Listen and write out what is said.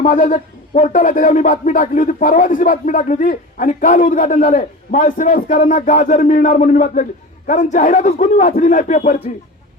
माझं जे पोर्टल आहे त्याच्यावर मी बातमी टाकली होती, परवा दिवशी बातमी टाकली होती आणि काल उद्घाटन झाले. माळशिरसकरांना गाजर मिळणार म्हणून मी बातमी टाकली, कारण जाहिरातच कोणी वाचली नाही पेपरची.